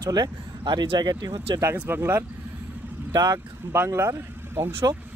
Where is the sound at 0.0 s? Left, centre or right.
Right.